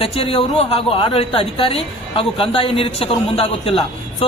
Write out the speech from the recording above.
ಕಚೇರಿಯವರು ಹಾಗೂ ಆಡಳಿತ ಅಧಿಕಾರಿ ಹಾಗೂ ಕಂದಾಯ ನಿರೀಕ್ಷಕರು ಮುಂದಾಗುತ್ತಿಲ್ಲ. ಸೊ.